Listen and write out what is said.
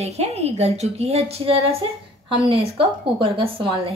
देखें ये गल चुकी है अच्छी तरह से। हमने इसको कुकर का इस्तेमाल नहीं।